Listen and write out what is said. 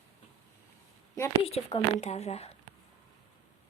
Napiszcie w komentarzach.